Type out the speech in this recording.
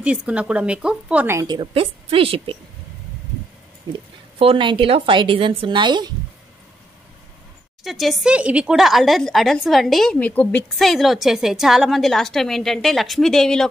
తీసుకున్నా కూడా మీకు 490 rupees free shipping. ఇది 490లో 5 డిజైన్స్ ఉన్నాయి. నెక్స్ట్ వచ్చేసి ఇవి కూడా అడల్ట్స్ అండి. మీకు బిగ్ సైజులో వచ్చేసాయి. చాలా మంది లాస్ట్ టైం ఏంటంటే లక్ష్మీదేవిలో.